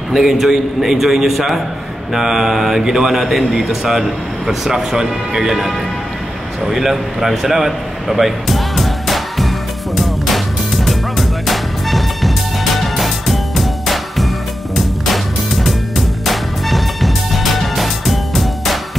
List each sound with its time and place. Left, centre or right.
0.1 s a man's voice: centre
9.9 s music: centre
16.3 s music: centre